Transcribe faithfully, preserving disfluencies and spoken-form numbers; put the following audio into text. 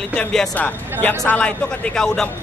Itu yang biasa. Yang salah itu ketika udah.